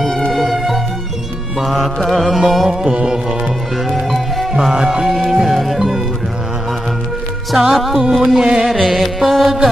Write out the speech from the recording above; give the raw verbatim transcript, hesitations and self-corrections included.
Bakal mopohoke pati neng kurang sapu nyere.